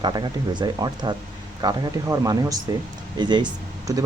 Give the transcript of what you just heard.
কাটাকাটি হয়ে যায়। অর্থাৎ কাটাকাটি হওয়ার মানে হচ্ছে এই যে H to the